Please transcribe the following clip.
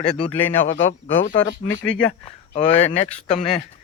આપણે દૂધ લઈને હવે ઘઉં તરફ નીકળી ગયા. હવે નેક્સ્ટ તમને.